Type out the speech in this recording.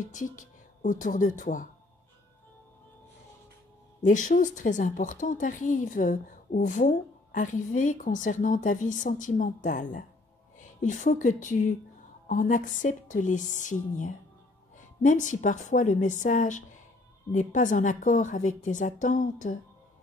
Autour de toi. Les choses très importantes arrivent ou vont arriver concernant ta vie sentimentale. Il faut que tu en acceptes les signes, même si parfois le message n'est pas en accord avec tes attentes.